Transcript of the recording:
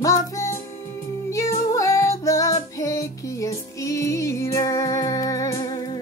Muffin, you were the pickiest eater.